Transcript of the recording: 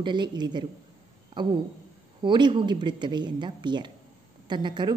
ಕೂಡಲೇ ಇಳಿದರು. ಅವು ಓಡಿಹೋಗಿಬಿಡುತ್ತವೆ ಎಂದ ಪಿಯರ್. ತನ್ನ ಕರು.